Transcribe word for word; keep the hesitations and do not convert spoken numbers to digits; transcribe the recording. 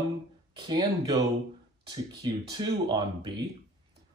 Can go to Q two on B.